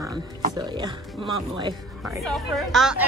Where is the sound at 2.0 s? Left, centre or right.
Centre.